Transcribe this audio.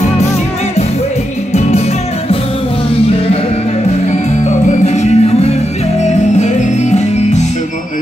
She went away, and I wonder when she will stay.